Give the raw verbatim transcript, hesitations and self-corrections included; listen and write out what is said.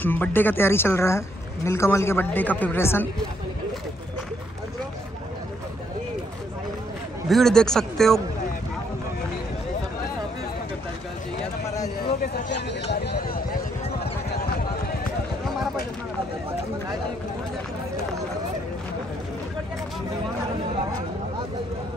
Birthday का तैयारी चल रहा है, नीलकमल के बर्थडे का प्रिपरेशन। भीड़ देख सकते हो।